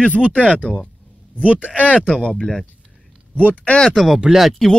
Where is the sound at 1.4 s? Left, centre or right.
Right.